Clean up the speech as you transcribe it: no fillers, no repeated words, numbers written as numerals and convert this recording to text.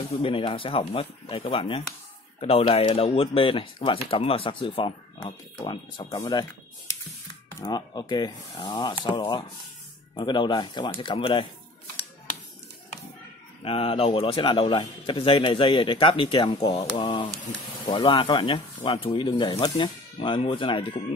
Bên này là sẽ hỏng mất. Đây các bạn nhé. Cái đầu này là đầu USB này, các bạn sẽ cắm vào sạc dự phòng. Đó, các bạn sạc cắm vào đây. Đó, ok. Đó, sau đó còn cái đầu này các bạn sẽ cắm vào đây. Đầu của nó sẽ là đầu này. Cái dây này, dây này cái cáp đi kèm của loa các bạn nhé. Các bạn chú ý đừng để mất nhé. Mà mua cái này thì cũng.